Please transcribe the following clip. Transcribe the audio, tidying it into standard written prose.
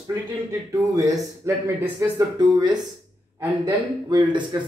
Split into two ways. Let me discuss the two ways and then we will discuss.